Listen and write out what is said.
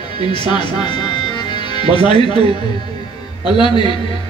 इंसान बज़ाहिर तो अल्लाह ने।